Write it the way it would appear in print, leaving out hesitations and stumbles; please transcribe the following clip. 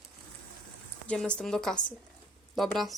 Idziemy z tym do kasy. Dobra.